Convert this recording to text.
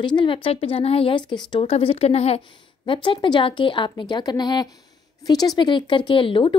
Original website पे जाना है या इसके स्टोर का विजिट करना है। वेबसाइट पे जाके आपने क्या करना है, फीचर्स पे क्लिक करके लो टू।